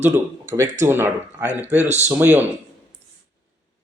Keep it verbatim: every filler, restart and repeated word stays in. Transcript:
ఒక వ్యక్తి ఉన్నాడు. ఆయన పేరు సుమెయోను.